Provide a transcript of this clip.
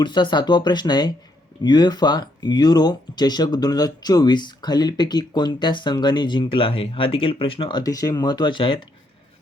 पुढचा सातवा प्रश्न आहे, युएफा युरो चषक 2024 खालीलपैकी कोणत्या संघाने जिंकला आहे? हा देखील प्रश्न अतिशय महत्त्वाचा आहे.